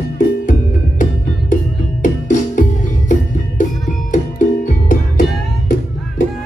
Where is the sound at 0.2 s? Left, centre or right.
Left.